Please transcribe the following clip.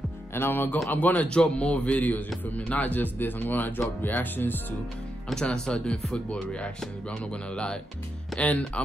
And I'm gonna drop more videos, you feel me? Not just this. I'm gonna drop reactions too. I'm trying to start doing football reactions, but I'm not gonna lie. And